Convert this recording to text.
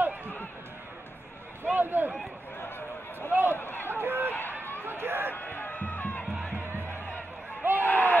Haydi. Helal.